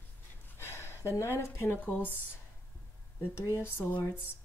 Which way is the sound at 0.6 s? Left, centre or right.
Left.